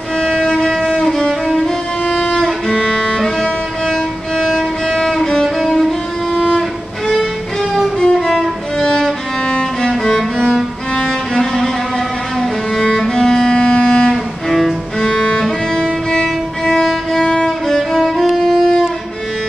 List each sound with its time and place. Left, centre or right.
0.2 s violin: centre
0.7 s music: centre
2.8 s violin: centre
3.4 s music: centre
8.0 s music: centre
12.8 s music: centre
14.1 s cello: centre
15.0 s music: centre
16.1 s violin: centre
17.9 s music: centre